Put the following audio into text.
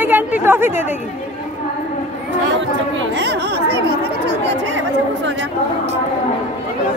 Aunty trophy दे देगी। हाँ सही बात है, बच्चे खुश हो जाए।